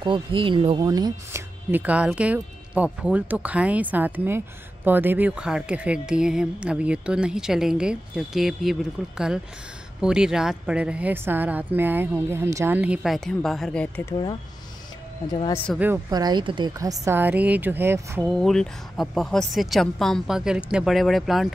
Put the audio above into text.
को भी इन लोगों ने निकाल के फूल तो खाए, साथ में पौधे भी उखाड़ के फेंक दिए हैं। अब ये तो नहीं चलेंगे क्योंकि ये बिल्कुल कल पूरी रात पड़े रहे, सारा रात में आए होंगे, हम जान नहीं पाए थे, हम बाहर गए थे थोड़ा। और जब आज सुबह ऊपर आई तो देखा सारे जो है फूल और बहुत से चंपा अम्पा के इतने बड़े बड़े प्लांट।